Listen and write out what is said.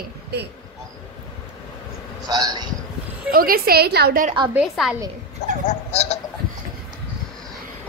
Te. Sale. Okay, say it louder. Abe sale.